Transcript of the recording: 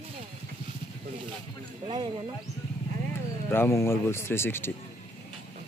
Ram Ongole bulls 360.